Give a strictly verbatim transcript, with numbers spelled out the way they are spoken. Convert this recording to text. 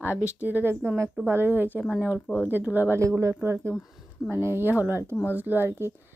আর বৃষ্টি দিলে তো একদম একটু ভালোই হয়েছে, মানে অল্প যে ধুলাবালিগুলো একটু আর কি মানে ইয়ে হলো আর কি, মজলো আর কি।